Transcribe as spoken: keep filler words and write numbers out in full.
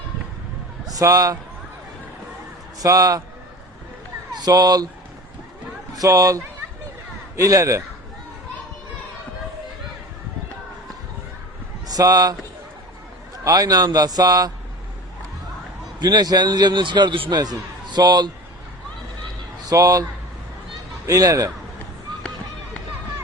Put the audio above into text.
Sağ. Sağ. Sol. Sol. İleri. Sağ. Aynı anda sağ. Güneş elini cebinden çıkar, düşmesin. Sol. Sol. İleri.